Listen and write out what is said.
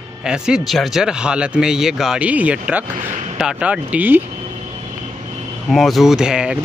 ऐसी जर्जर हालत में ये गाड़ी, ये ट्रक टाटा डी मौजूद है।